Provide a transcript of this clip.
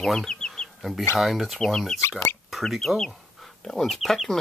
One, and behind it's one that's got pretty, oh, that one's pecking.